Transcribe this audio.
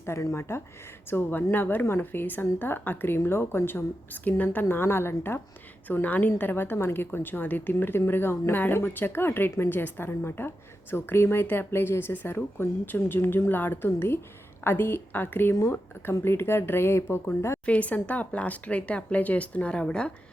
చేస్తారనమాట. So 1 hour మన face అంతా ఆ క్రీమ్లో కొంచెం స్కిన్ అంతా నానాలంట. సో నానిన తర్వాత మనకి కొంచెం అది తిమ్మిరి తిమ్మిరిగా ఉన్న మేడం వచ్చాక ట్రీట్మెంట్ చేస్తారనమాట. సో క్రీమ్ అయితే అప్లై చేసేసారు. కొంచెం జుమ్ జుమ్లాడుతుంది అది. ఆ క్రీము కంప్లీట్గా డ్రై అయిపోకుండా ఫేస్ అంతా ఆ ప్లాస్టర్ అయితే అప్లై చేస్తున్నారు ఆవిడ.